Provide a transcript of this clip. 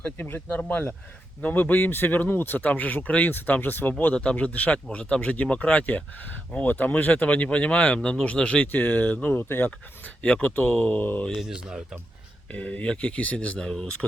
Хотим жить нормально. Но мы боимся вернуться, там же ж украинцы, там же свобода, там же дышать можно, там же демократия. Вот. А мы же этого не понимаем, нам нужно жить, ну, это як ото, я не знаю, там, як якісь, я не знаю,